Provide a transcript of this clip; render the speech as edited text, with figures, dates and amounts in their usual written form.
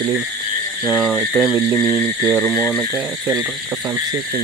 ഇത്രയും വലിയ മീൻ കയറുമോ എന്നൊക്കെ ചിലർക്കൊക്കെ സംശയമൊക്കെ.